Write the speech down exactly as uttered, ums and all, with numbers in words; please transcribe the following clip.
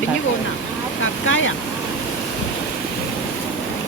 ഒടിഞ്ഞു പോകുന്ന കക്കായ.